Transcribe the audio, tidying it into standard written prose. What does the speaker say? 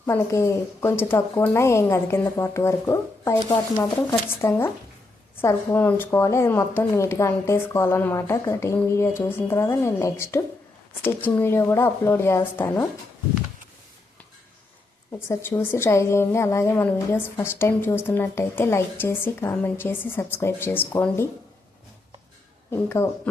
మనకి కొంచెం తక్కువ ఉన్నా ఏం కాదు, కింద పార్ట్ వరకు. పై పార్ట్ మాత్రం ఖచ్చితంగా సరిపో ఉంచుకోవాలి. అది మొత్తం నీట్గా అంటేసుకోవాలన్నమాట. కటింగ్ వీడియో చూసిన తర్వాత నేను next stitching video కూడా అప్లోడ్ చేస్తాను. ఒకసారి చూసి ట్రై చేయండి. అలాగే మన videos first time చూస్తున్నట్టయితే లైక్ చేసి, కామెంట్ చేసి, సబ్స్క్రైబ్ చేసుకోండి. ఇంకా.